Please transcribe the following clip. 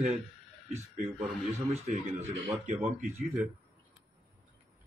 है। इस पे ऊपर हम ये समझते हैं कि नासिराबाद की अवाम की जीत है।